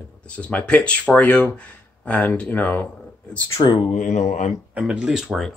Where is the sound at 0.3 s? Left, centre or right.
Centre.